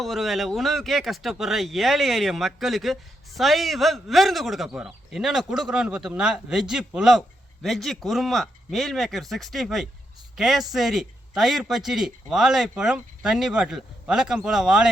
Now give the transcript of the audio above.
ஒருவேளை உணவுக்கே கஷ்டப்படுற ஏழை எளிய மக்களுக்கு சைவ விருந்து கொடுக்க போகிறோம். என்னென்ன கொடுக்குறோன்னு பார்த்தோம்னா veg pulao, veg kurma, meal maker 65, kesari, தயிர் பச்சடி, வாழைப்பழம், தண்ணி பாட்டில். வழக்கம் போல் வாழை.